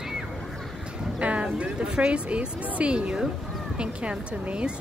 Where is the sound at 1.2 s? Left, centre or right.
Centre.